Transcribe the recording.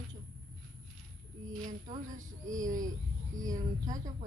Y entonces, y el muchacho pues.